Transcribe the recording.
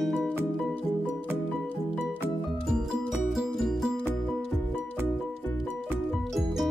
(no speech)